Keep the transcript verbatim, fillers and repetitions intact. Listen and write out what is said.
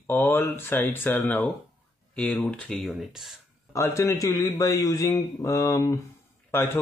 All sides are now a root three units. Alternatively, by using um, Pythagoras